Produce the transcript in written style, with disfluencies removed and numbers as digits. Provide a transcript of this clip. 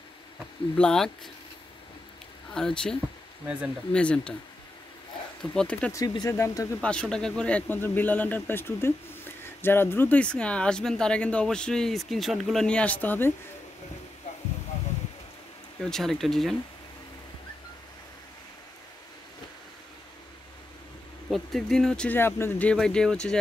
Black আর হচ্ছে magenta. Magenta. তো প্রত্যেকটা থ্রি পিসের দাম থাকবে 500 টাকা করে একমাত্র বিলাল এন্টারপ্রাইজ 2-তে। যারা দ্রুত আসবেন তারা কিন্তু অবশ্যই স্ক্রিনশটগুলো নিয়ে আসতে হবে। এ হচ্ছে আরেকটা ডিজাইন। প্রত্যেক দিন হচ্ছে যে আপনাদের day by day হচ্ছে যে।